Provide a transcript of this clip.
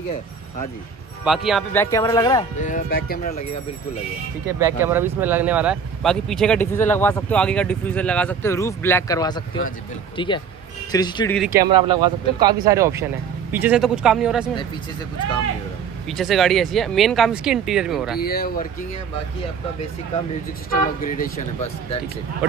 ठीक है, हाँ जी। बाकी यहाँ पे बैक कैमरा लग रहा है? बैक कैमरा लगेगा, बिल्कुल लगेगा। ठीक है, बैक कैमरा भी इसमें लगने वाला है। बाकी पीछे का डिफ्यूजर लगवा सकते हो, आगे का डिफ्यूजर लगा सकते हो, रूफ ब्लैक करवा सकते हो। हाँ जी बिल्कुल। ठीक है, 360 डिग्री कैमरा आप लगवा सकते हो, काफ़ी सारे ऑप्शन है। पीछे से तो कुछ काम नहीं हो रहा इसमें? नहीं, पीछे से कुछ काम नहीं हो रहा। पीछे से गाड़ी ऐसी है, मेन काम इसके इंटीरियर में हो रहा है। इंटीरियर वर्किंग है, बाकी आपका बेसिक का music system upgradation है, बस that's it. और।